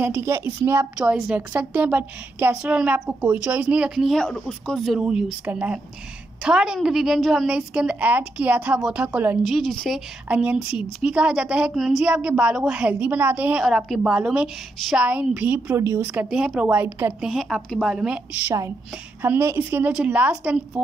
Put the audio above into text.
ठीक है, इसमें आप चॉइस रख सकते हैं, but castor oil में आपको कोई चॉइस नहीं रखनी है और उसको ज़रूर यूज़ करना है। थर्ड इंग्रेडिएंट जो हमने इसके अंदर ऐड किया था वो था कलौंजी, जिसे अनियन सीड्स भी कहा जाता है। कलौंजी आपके बालों को हेल्दी बनाते हैं और आपके बालों में शाइन भी प्रोड्यूस करते हैं, प्रोवाइड करते हैं आपके बालों में शाइन। हमने इसके अंदर जो लास्ट एंड